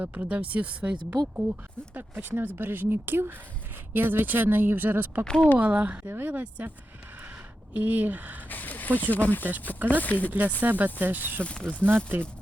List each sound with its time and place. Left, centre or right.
0.0 s speech: right
1.1 s speech: right
5.2 s speech: centre
5.5 s speech: right
6.1 s speech: right
7.7 s speech: right
8.4 s a sound: left
9.1 s speech: left
9.4 s speech: right
9.9 s speech: left
10.6 s speech: right
11.7 s speech: centre